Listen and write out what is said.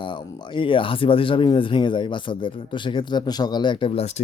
হাসিবাদ হিসাবে ইমেজ ভেঙে যায় বাচ্চাদের। তো সেক্ষেত্রে আপনি সকালে একটা ব্লাস্টিক।